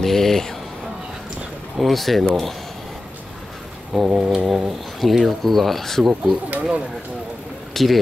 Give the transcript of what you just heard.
ね。音声の入力がすごく綺麗。